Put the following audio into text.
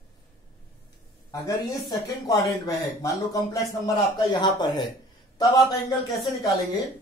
अगर ये second quadrant में है, मान लो कॉम्प्लेक्स नंबर आपका यहां पर है, तब आप एंगल कैसे निकालेंगे?